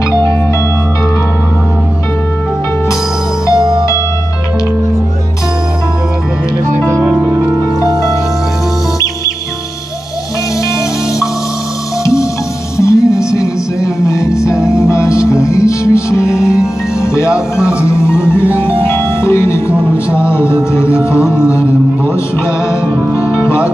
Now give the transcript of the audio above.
Yine seni sevmekten başka hiçbir şey yapmadım bugün. Beni konu çaldı telefonlarım, boş ver. Bak.